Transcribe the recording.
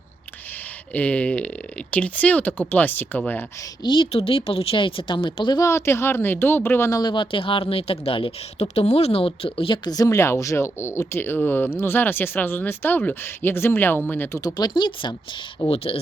Кільце отаке пластикове, і туди, виходить, там і поливати гарно, і добрива наливати гарно, і так далі. Тобто можна, от як земля вже, от, ну, зараз я сразу не ставлю, як земля у мене тут уплотниться, от.